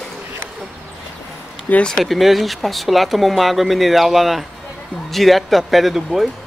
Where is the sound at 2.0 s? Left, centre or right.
Centre.